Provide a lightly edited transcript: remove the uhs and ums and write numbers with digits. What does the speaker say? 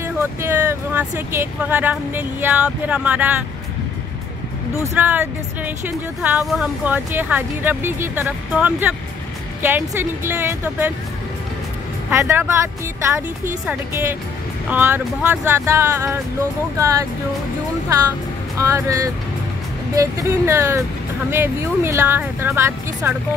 होते वहाँ से केक वगैरह हमने लिया और फिर हमारा दूसरा डेस्टिनेशन जो था वो हम पहुँचे हाजी रबड़ी की तरफ। तो हम जब कैंट से निकले हैं तो फिर हैदराबाद की तारीख़ी सड़कें और बहुत ज़्यादा लोगों का जो हुजूम था और बेहतरीन हमें व्यू मिला हैदराबाद की सड़कों।